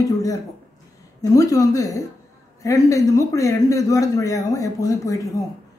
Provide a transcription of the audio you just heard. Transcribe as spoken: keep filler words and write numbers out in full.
மூச்சு விட்டு தான் இருப்போம். இந்த மூச்சு வந்து ரெண்டு இந்த மூக்குடைய ரெண்டு துவாரத்தின் வழியாகவும் எப்போதும் போயிட்டுருக்கும்.